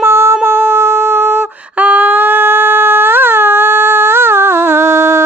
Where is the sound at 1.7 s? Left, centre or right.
Right.